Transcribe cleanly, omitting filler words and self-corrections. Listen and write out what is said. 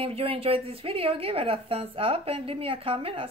If you enjoyed this video, give it a thumbs up and leave me a comment.